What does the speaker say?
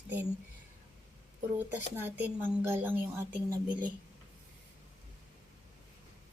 Then, prutas natin, mangga lang yung ating nabili.